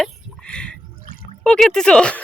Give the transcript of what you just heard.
Okay, so.